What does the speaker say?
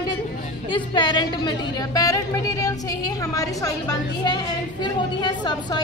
Is parent material. Parent material से ही हमारी soil बनती है एंड फिर होती है सब सॉइल।